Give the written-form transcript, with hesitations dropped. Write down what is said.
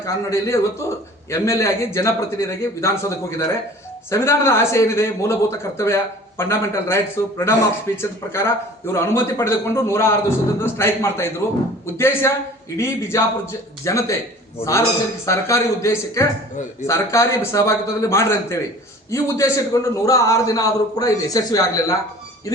ಕಾನೂನಡಿಯಲ್ಲಿ ಇವತ್ತು MLA ಆಗಿ, ಜನಪ್ರತಿನಿಧಿಯಾಗಿ ವಿಧಾನಸೌಧಕ್ಕೆ ಹೋಗಿದ್ದಾರೆ. ಸಂವಿಧಾನದ ಆಸೆ ಏನಿದೆ, ಮೂಲಭೂತ ಕರ್ತವ್ಯ, fundamental rights, freedom of speech ಪ್ರಕಾರ ಇವರು ಅನುಮತಿ ಪಡೆದುಕೊಂಡು 106 ದಿವಸದಿಂದ ಸ್ಟ್ರೈಕ್ ಮಾಡ್ತಾ ಇದ್ರು. ಉದ್ದೇಶ ಇಡೀ ಬಿಜಾಪುರ ಜನತೆ, ಸಾರ್ವಜನಿಕ ಸರ್ಕಾರಿ ಉದ್ದೇಶಕ್ಕೆ ಸರ್ಕಾರಿ ಸಹಭಾಗಿತ್ವದಲ್ಲಿ ಮಾಡ್ರಿ ಅಂತೇಳಿ. ಈ ಉದ್ದೇಶ ಇಟ್ಕೊಂಡು 106 ದಿನ ಆದರೂ ಕೂಡ ಇದು ಯಶಸ್ವಿ ಆಗಲಿಲ್ಲ.